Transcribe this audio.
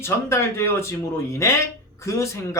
전달되어짐으로 인해 그 생각.